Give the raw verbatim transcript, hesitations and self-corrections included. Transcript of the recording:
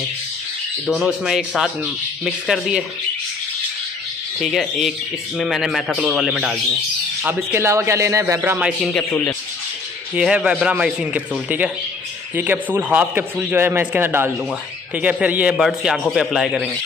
दोनों इसमें एक साथ मिक्स कर दिए, ठीक है। एक इसमें मैंने मेथाक्लोर वाले में डाल दिए। अब इसके अलावा क्या लेना है, वेब्रामाइसिन कैप्सूल लेना। ये है वेब्रामाइसिन कैप्सूल, ठीक है। ये capsule half capsule जो है मैं इसके अंदर डाल दूँगा, ठीक है। फिर ये बर्ड्स की आंखों पे अप्लाई करेंगे।